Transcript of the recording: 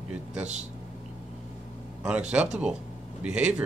That's unacceptable behavior.